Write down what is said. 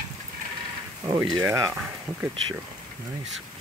Oh yeah, look at you. Nice.